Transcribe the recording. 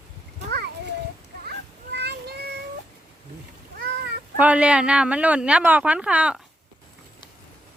พอแล้วน้ำมันหล่นนะบอกขวัญข้าว